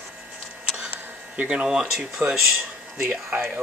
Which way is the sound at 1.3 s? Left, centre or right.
Right.